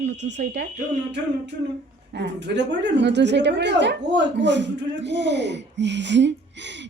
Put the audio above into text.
নতুন সোয়েটার। ঠুনু ঠুনু ঠুনু। নতুন সোয়েটার পরেছো? নতুন সোয়েটার পরেছো? কই কই নতুন সোয়েটার কই?